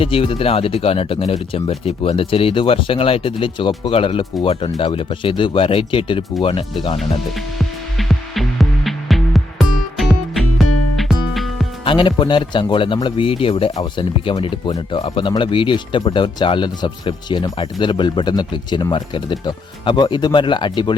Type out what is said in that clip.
ജീവിതത്തിൽ ആദ്യമായിട്ട് കാണാട്ടോ ഇങ്ങനെ ഒരു ചെമ്പരത്തി പൂവ്. എന്താ വെച്ചാൽ ഇത് വർഷങ്ങളായിട്ട് ഇതിൽ ചുവപ്പ് കളറിൽ പൂവായിട്ട് ഉണ്ടാവില്ല. പക്ഷേ ഇത് വെറൈറ്റി ആയിട്ടൊരു പൂവാണ് ഇത് കാണുന്നത്. അങ്ങനെ പൊന്നാര ചങ്കോളെ നമ്മളെ വീഡിയോ ഇവിടെ അവസാനിപ്പിക്കാൻ വേണ്ടിയിട്ട് പോകുന്നു കേട്ടോ. അപ്പോൾ നമ്മളെ വീഡിയോ ഇഷ്ടപ്പെട്ടവർ ചാനൽ ഒന്ന് സബ്സ്ക്രൈബ് ചെയ്യാനും അടുത്തൊരു bell button click ചെയ്യാനും മറക്കരുത് കേട്ടോ. അപ്പോൾ ഇതുമാതിരിയുള്ള അടിപൊളി